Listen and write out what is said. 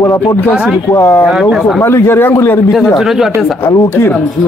Na podcast ilikuwa na huko mali gari yangu iliharibikia. Tesa, unajua Tesa? Alukir.